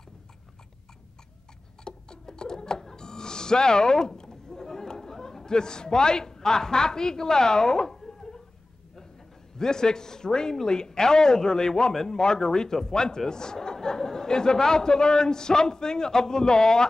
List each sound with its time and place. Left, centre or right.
1.9 s alarm clock: centre
4.2 s chatter: centre
9.6 s a man's voice: centre